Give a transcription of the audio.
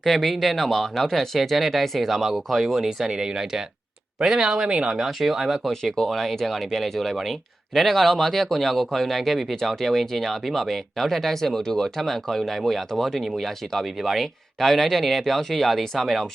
ကဲပြီးတဲ့နောက်မှာနောက်ထပ်ရှယ်ကျန်းတဲ့တိုက်စစ်ကစားသမားကိုခေါ်ယူဖို့နီးစပ်နေတဲ့ United ပရိသတ်များအားလုံးပဲမင်္ဂလာများရွှေရုံ iMac ခွန်ရှေကို online agent ကနေပြန်လည်ကြိုလိုက်ပါနေ။ United ကတော့မာတီယာကွန်ညာကိုခေါ်ယူနိုင်ခဲ့ပြီဖြစ်ကြောင်းတရားဝင်ကြေညာအပြီးမှာပင်နောက်ထပ်တိုက်စစ်မှူးတူကိုထပ်မံခေါ်ယူနိုင်ဖို့ရာသဘောတူညီမှုရရှိသွားပြီဖြစ်ပါတယ်။ဒါ United အနေနဲ့ပြောင်းရွှေ့ရာသီစမဲ့တော့